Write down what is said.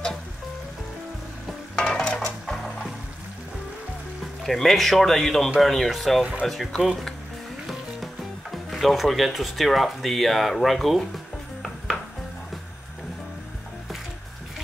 Okay, make sure that you don't burn yourself as you cook. Don't forget to stir up the ragu.